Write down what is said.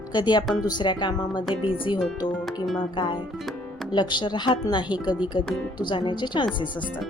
कधी आपण दुसऱ्या कामामध्ये बिझी होतो किंवा काय, लक्ष राहत नाही, कधी कधी उतू जाण्याचे चान्सेस असतात.